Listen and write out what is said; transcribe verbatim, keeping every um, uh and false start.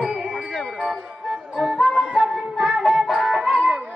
குத்த வச்ச பின்னாலே.